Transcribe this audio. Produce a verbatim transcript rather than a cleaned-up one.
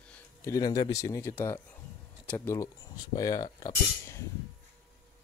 Jadi nanti habis ini kita cat dulu supaya rapi.